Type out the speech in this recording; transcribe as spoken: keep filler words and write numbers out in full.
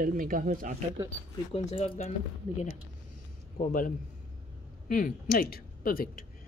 මෙගාහර්ට්ස් අටක ෆ්‍රීක්වන්සි එකක් ගන්න පුළුවන්ද කියලා. කෝ බලමු. හ්ම් right, perfect.